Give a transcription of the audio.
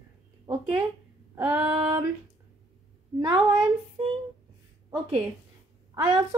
Okay, now I am seeing, okay, I also